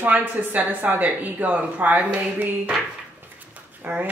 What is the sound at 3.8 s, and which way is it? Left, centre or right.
Speech, right.